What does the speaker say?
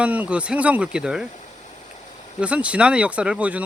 그 생선 굵기들, 이것은 지난해 역사를 보여주는.